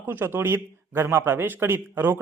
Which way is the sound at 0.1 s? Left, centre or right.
Right.